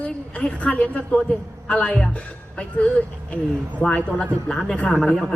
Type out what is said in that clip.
ให้ข้าเลี้ยงสักตัวสิ อะไรอ่ะ ไปซื้อไอ้ควายตัวละ10 ล้านเนี่ยค่ะมาเลี้ยง